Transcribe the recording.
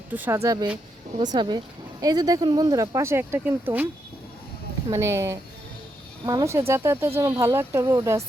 একটু সাজাবে গোছাবে। এই যে দেখুন বন্ধুরা, পাশে একটা কিন্তু মানে মানুষের যাতায়াতের জন্য ভালো একটা রোড আছে।